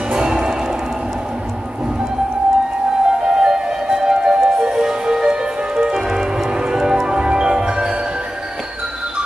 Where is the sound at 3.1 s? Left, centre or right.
Centre.